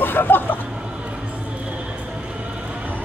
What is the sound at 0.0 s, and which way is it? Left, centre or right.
Vehicle, left.